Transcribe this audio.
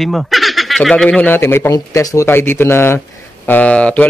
Mo. So gagawin ho natin, may pang-test ho tayo dito na 12.